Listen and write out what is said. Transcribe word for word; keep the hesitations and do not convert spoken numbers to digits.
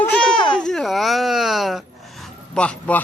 হ্যাঁ, বাহ বাহ।